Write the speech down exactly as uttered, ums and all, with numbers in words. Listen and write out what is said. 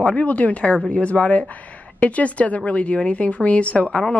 A lot of people do entire videos about it. It just doesn't really do anything for me, so I don't know.